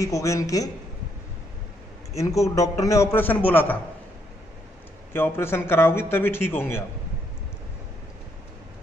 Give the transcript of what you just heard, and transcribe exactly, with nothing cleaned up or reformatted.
हो गए इनके। इनको डॉक्टर ने ऑपरेशन बोला था कि ऑपरेशन कराओगी तभी ठीक होंगे आप।